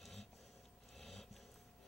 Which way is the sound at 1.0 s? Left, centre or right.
Centre.